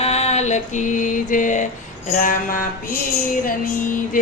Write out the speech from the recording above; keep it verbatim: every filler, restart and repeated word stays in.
લાલ કી જય, રામા પીરની જય.